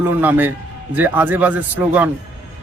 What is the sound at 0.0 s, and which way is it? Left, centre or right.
A man's voice, centre.